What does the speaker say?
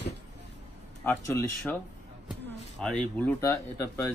4800। আর এই ব্লুটা, এটা প্রাইস।